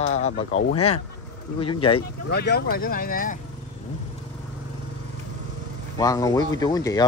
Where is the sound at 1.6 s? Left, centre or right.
Centre.